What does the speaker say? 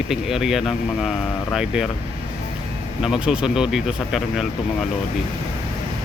Waiting area ng mga rider na magsusundo dito sa Terminal 2, mga lodi.